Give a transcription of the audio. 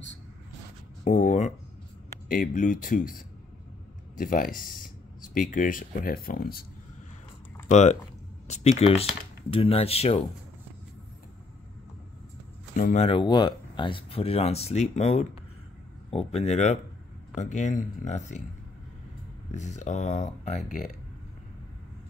Or a Bluetooth device, speakers or headphones. But speakers do not show. No matter what, I put it on sleep mode, opened it up again, nothing. This is all I get.